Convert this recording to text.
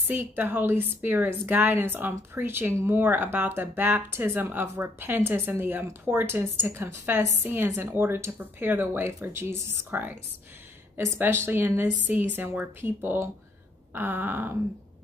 Seek the Holy Spirit's guidance on preaching more about the baptism of repentance and the importance to confess sins in order to prepare the way for Jesus Christ, especially in this season where people